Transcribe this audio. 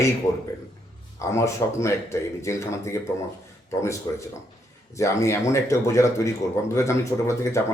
করবেন। আমার স্বপ্ন একটাই, আমি জেলখানা থেকে প্রমিস করেছিলাম যে আমি এমন একটা উপজেলা তৈরি করবো, because আমি ছোটোবেলা থেকে জাপান।